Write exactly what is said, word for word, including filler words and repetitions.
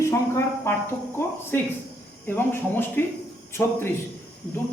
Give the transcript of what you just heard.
সংখ্যার পার্থক্য সিক্স এবং সমষ্টি ছত্রিশ। দুটি।